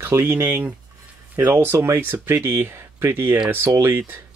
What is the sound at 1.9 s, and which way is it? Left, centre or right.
Speech, right.